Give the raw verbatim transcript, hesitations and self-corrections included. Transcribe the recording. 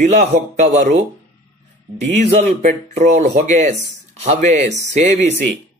ಬಿಲಹೊಕ್ಕವರು diesel petrol ಹೊಗೆ ಹವೆ ಸೇವಿಸಿ.